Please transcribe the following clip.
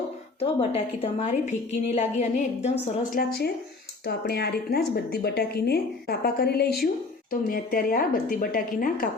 તો બટાકી તમારી ફીકી નહીં લાગી અને એકદમ સરસ લાગશે. તો આપણે આ રીતના જ બધી બટાકીને કાપા કરી લઈશું. તો મેં અત્યારે આ બધી બટાકીના કાપા.